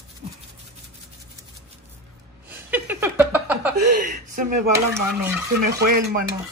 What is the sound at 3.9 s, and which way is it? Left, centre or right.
Speech, right.